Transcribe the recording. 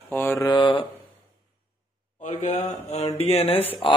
और क्या DNSR।